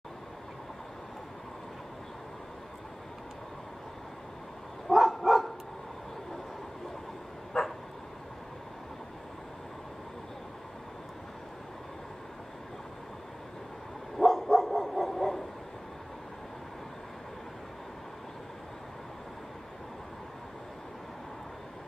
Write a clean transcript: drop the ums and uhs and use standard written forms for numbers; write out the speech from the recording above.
(no speech)